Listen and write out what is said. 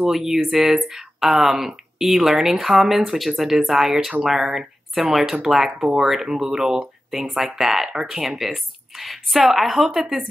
Uses eLearning Commons, which is a Desire2Learn, similar to Blackboard, Moodle, things like that, or Canvas. So I hope that this